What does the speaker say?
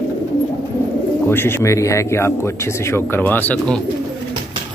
कोशिश मेरी है कि आपको अच्छे से शौक करवा सकूं।